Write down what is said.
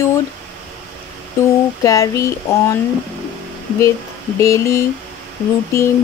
To carry on with daily routine.